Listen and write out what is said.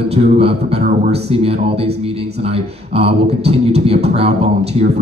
To, for better or worse, see me at all these meetings, and I will continue to be a proud volunteer for.